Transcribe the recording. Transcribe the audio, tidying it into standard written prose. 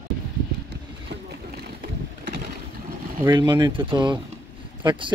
Och vill man inte ta taxi.